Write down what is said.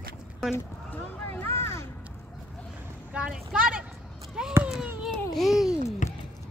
Number 9. Got it. Got it. Dang. Dang.